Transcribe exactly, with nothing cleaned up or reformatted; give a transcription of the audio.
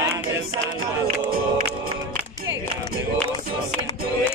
Grande El Salvador, qué grande gozo siento.